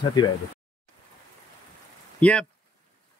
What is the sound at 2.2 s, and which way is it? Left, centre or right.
Speech, centre.